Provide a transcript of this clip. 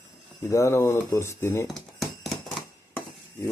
ವಿಧಾನವನ್ನು ತೋರಿಸ್ತೀನಿ.